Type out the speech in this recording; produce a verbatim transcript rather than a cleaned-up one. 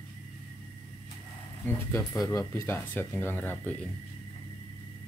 Ini juga baru habis tak set, tinggal ngerapiin.